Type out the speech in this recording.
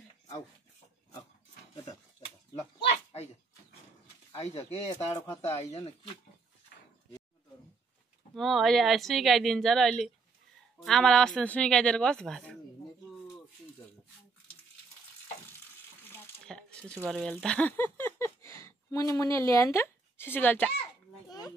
आऊ आऊ यता यता ल आइज आइज के यताबाट खत्ता आइज न के। अहिले सुइकाइदिन्छ र अहिले आमालाई अस्ति सुइकाइदिएर कस्तो भएको थियो। सुसु गरेर बेला त मुनि मुनि ल्यायो नि त सुसु गर्छ।